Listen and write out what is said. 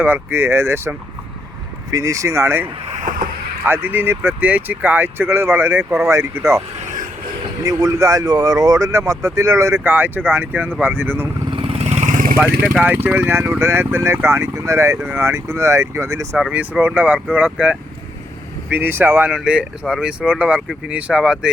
Work ഏകദേശം finishing ആണ്. അതിലിനി പ്രത്യേകിച്ച് കാഴ്ചകൾ വളരെ കുറവായിരിക്കും കേട്ടോ. ഇനി റോഡിന്റെ മൊത്തത്തിലുള്ളൊരു കാഴ്ച കാണിക്കണമെന്ന് പറഞ്ഞിരുന്നു. അപ്പം അതിന്റെ കാഴ്ചകൾ ഞാൻ ഉടനെ തന്നെ കാണിക്കുന്നതായിരിക്കും. അതിൽ സർവീസ് റോഡിന്റെ വർക്കുകളൊക്കെ ഫിനിഷ് ആവാനുണ്ട്. സർവീസ് റോഡിന്റെ വർക്ക് ഫിനിഷ് ആവാത്ത.